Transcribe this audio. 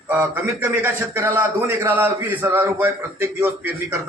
कमीत कमी एका शेतकऱ्याला 2 एकराला 20,000 रुपये प्रत्येक दिवस पेरणी करता.